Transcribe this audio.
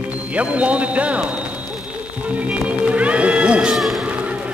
You ever want it down? Oh, Rooster.